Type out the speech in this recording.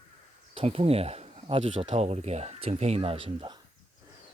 통풍에 아주 좋다고 그렇게 정평이 나왔습니다.